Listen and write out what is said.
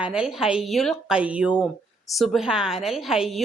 ഹയ്യുൽ ഖയ്യൂം, സുബ്ഹാനൽ ഹയ്യുൽ.